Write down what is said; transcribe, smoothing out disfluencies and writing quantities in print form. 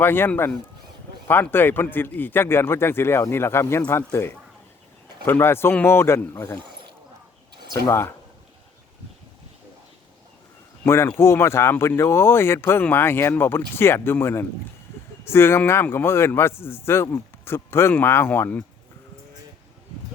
ว่าเฮียนอัน พานเตยเพิ่นสิอีกจักเดือนเพิ่นจังสิแล้วนี่ล่ะครับเฮียนพานเตย เพิ่นว่าทรงโมเดิร์นว่าซั่น เพิ่นว่า มื้อนั้นครูมาถามเพิ่นโอ้ยเฮ็ดเพิ่งหมาแหนบ่เพิ่นเครียดอยู่มื้อนั้น ซื้องามๆก็มาเอิ้นว่าเสื้อ เพิ่งหมาหอน